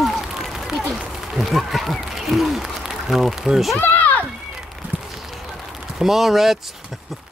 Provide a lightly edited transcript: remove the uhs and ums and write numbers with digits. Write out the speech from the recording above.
Oh, where is she? Come on! Come on, Reds.